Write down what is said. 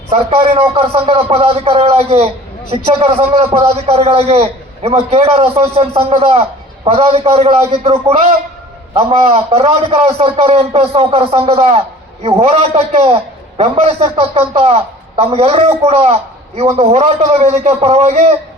ಸರ್ಕಾರಿ ನೌಕರ ಸಂಘದ ಪದಾಧಿಕಾರಿಗಳಾಗಿ, ಶಿಕ್ಷಕರ ಸಂಘದ ಪದಾಧಿಕಾರಿಗಳಾಗಿ, ನಿಮ್ಮ ಕೇಡರ್ ಅಸೋಸಿಯೇಷನ್ ಸಂಘದ ಪದಾಧಿಕಾರಿಗಳಾಗಿದ್ದರೂ ಕೂಡ ನಮ್ಮ ಕರ್ನಾಟಕ ರಾಜ್ಯ ಸರ್ಕಾರಿ NPS ನೌಕರ ಸಂಘದ ಈ ಹೋರಾಟಕ್ಕೆ ಬೆಂಬಲಿಸಿರ್ತಕ್ಕಂಥ ತಮಗೆಲ್ಲರಿಗೂ ಕೂಡ ಈ ಒಂದು ಹೋರಾಟದ ವೇದಿಕೆ ಪರವಾಗಿ.